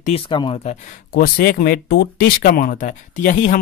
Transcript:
30 का मान होता है, कोसेक में 2 30 का मान होता है। तो यही हम।